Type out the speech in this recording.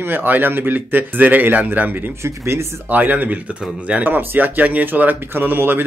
Ve ailemle birlikte sizlere eğlendiren biriyim. Çünkü beni siz ailemle birlikte tanıdınız. Yani tamam, siyah giyen genç olarak bir kanalım olabilir.